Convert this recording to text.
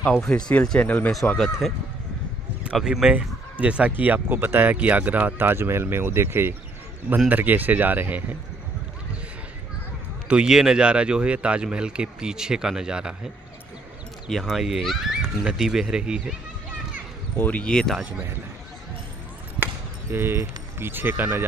Official channel में स्वागत है। अभी मैं जैसा कि आपको बताया कि आगरा ताजमहल में वो देखे बंदर कैसे जा रहे हैं, तो ये नज़ारा जो है ताजमहल के पीछे का नज़ारा है। यहाँ ये एक नदी बह रही है और ये ताजमहल है। ये पीछे का नज़ारा।